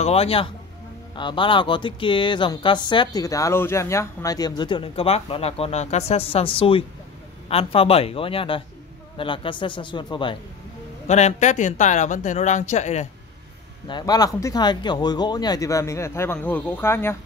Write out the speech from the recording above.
Các bác nhá. Bác nào có thích cái dòng cassette thì có thể alo cho em nhá. Hôm nay thì em giới thiệu đến các bác đó là con cassette Sansui Alpha 7 các bác nhá. Đây, đây là cassette Sansui Alpha 7. Con này em test thì hiện tại là vẫn thấy nó đang chạy này. Đấy, bác là không thích hai cái kiểu hồi gỗ như này thì về mình có thể thay bằng cái hồi gỗ khác nhá.